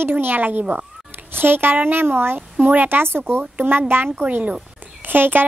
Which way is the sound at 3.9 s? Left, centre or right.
Right.